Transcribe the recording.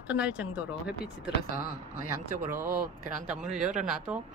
화끈할 정도로 햇빛이 들어서 양쪽으로 베란다 문을 열어놔도.